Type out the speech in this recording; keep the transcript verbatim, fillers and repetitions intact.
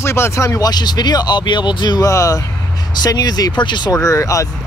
Hopefully by the time you watch this video, I'll be able to uh, send you the purchase order. Uh,